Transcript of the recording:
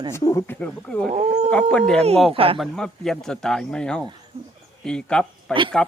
สูตรเดิมคือกับเพิ่นแดงเว้ากัน ค่ะ มันมาเปลี่ยนสไตล์ใหม่เฮาตีกลับไปกลับ